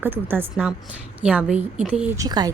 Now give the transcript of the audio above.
होतास ना? यावेळी इथे यायची काय?